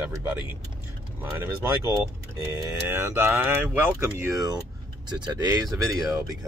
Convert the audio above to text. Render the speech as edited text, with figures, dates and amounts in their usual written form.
Everybody. My name is Michael, and I welcome you to today's video because